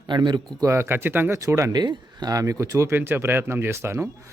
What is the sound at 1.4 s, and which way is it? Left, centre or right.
Speech, right.